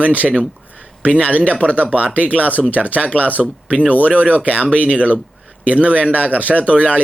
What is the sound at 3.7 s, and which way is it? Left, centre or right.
Speech, right.